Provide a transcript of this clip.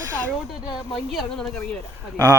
താഴോട്ട് ഒരു മങ്കി ഇറങ്ങുന്ന ഇറങ്ങി വരാം. ആ.